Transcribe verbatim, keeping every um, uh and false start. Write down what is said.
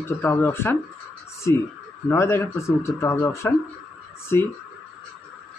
উত্তরটা হবে option C. নয় দাগের প্রশ্নের উত্তরটা হবে অপশান সি।